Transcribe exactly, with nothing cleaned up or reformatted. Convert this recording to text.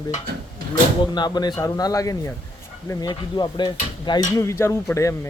બે બ્લોગ વોગ ના બને, સારું ના લાગે ને યાર. એટલે મેં કીધું આપણે ગાઈઝનું વિચારવું પડે એમ.